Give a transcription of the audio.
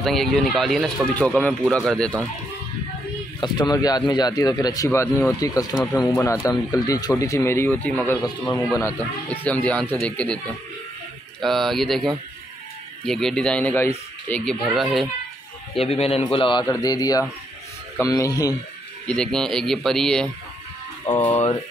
एक जो निकाली है ना, इसको भी चौका में पूरा कर देता हूँ। कस्टमर के हाथ में जाती है तो फिर अच्छी बात नहीं होती, कस्टमर फिर मुंह बनाता है। गलती छोटी सी मेरी होती मगर कस्टमर मुंह बनाता, इसलिए हम ध्यान से देख के देते हैं। ये देखें, ये गेट डिज़ाइन है गाइस, एक ये भर्रा है, ये भी मैंने इनको लगा कर दे दिया कम में ही। ये देखें, एक ये परी है और।